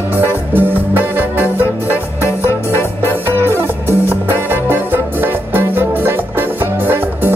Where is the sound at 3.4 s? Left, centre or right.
Right.